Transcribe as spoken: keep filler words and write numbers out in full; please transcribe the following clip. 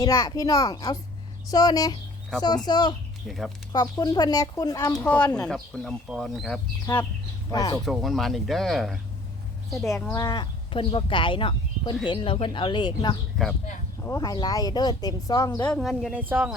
นี่ละพี่น้องเอาโซ่เนี่ย ครับผม โซ่โซ่ นี่ครับ ขอบคุณเพิ่นแน่คุณอัมพรนั่น ขอบคุณครับคุณอำพรครับ ครับ ไปโศกๆมันมาอีกเด้อ แสดงว่าเพิ่นบ่ไกลเนาะเพิ่นเห็นแล้วเพิ่นเอาเลขเนาะ ครับ โอ้ไฮไลท์เด้อเต็มซองเด้อเงินอยู่ในซอง.